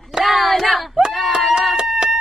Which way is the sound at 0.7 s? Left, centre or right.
Centre.